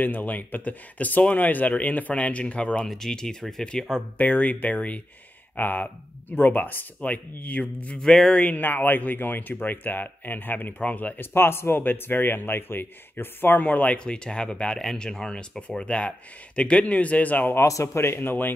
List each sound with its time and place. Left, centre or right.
0.0 s speech: left
2.8 s speech: centre
4.2 s speech: left
8.0 s speech: centre
8.5 s speech: left
11.3 s speech: left
13.6 s speech: left
13.9 s speech: centre
17.6 s speech: left
18.0 s speech: left